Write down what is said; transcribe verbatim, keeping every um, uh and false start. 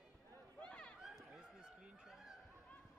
А если из клинча?